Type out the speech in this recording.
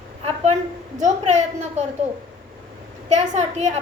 आपण जो प्रयत्न करतो त्यासाठी.